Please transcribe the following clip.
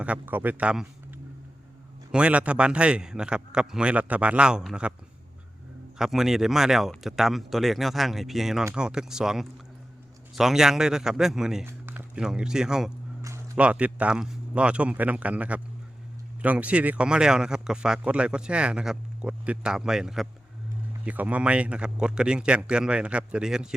นะครับเขาไปตาม หวยรัฐบาลไทยนะครับกับหวยรัฐบาลลาวนะครับ ครับมื้อนี้ได้มาแล้วจะตามตัวเลขแนวทางให้พี่ให้น้องเข้าทั้งสองอย่างเลยนะครับเด้อมื้อนี้ครับพี่น้อง FC เฮา รอติดตามรอชมไปนำกันนะครับ พี่น้อง FC ที่เขามาแล้วนะครับก็ฝากกดไลค์กดแชร์นะครับกดติดตามไว้นะครับ ที่เขามาใหม่นะครับกดกระดิ่งแจ้งเตือนไว้นะครับจะได้เห็นคลิป